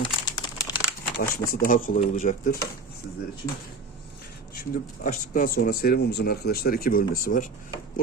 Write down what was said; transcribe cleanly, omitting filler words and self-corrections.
Açması daha kolay olacaktır sizler için. Şimdi açtıktan sonra serumumuzun arkadaşlar iki bölmesi var.